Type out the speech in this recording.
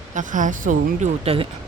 ราคาสูงอยู่แต่